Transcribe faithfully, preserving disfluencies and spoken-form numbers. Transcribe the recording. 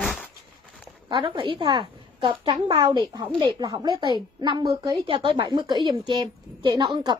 Có rất là ít ha. Cọp trắng bao đẹp, không đẹp là không lấy tiền. năm mươi ki lô gam cho tới bảy mươi ki lô gam dùm cho em. Chị nào ưng cọp.